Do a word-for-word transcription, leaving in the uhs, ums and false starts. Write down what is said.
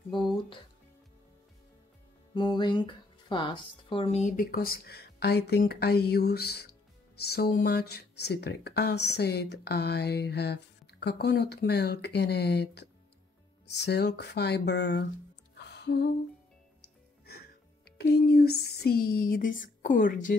Both moving fast for me because I think I use so much citric acid. I have coconut milk in it, silk fiber. Oh, can you see this gorgeous?